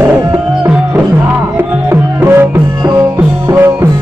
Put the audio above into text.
(no speech)